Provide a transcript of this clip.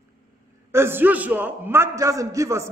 As usual, Mark doesn't give us